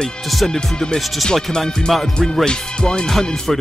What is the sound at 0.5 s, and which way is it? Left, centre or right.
Speech, centre.